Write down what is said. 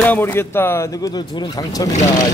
모르겠다. 너희들 둘은 당첨이다.